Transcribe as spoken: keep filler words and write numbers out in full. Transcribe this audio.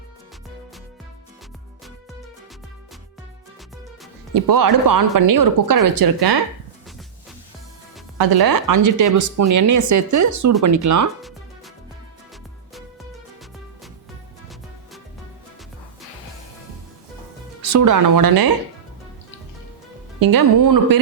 இப்போது அடுப்பு ஆன் பண்ணி ஒரு குக்கரை வச்சுருக்கேன். அதில் அஞ்சு டேபிள் ஸ்பூன் எண்ணெயை சேர்த்து சூடு பண்ணிக்கலாம். சூடான உடனே இங்கே மூணு பெரிய